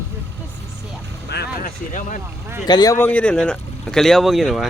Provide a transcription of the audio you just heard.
มา มา สิแล้วมา ก็เหลียวเบิ่งอยู่เด้อล่ะเนาะ ก็เหลียวเบิ่งอยู่นั่นวะ